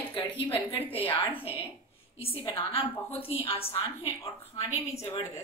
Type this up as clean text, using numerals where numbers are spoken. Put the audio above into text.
कढ़ी बनकर तैयार है। इसे बनाना बहुत ही आसान है और खाने में जबरदस्त।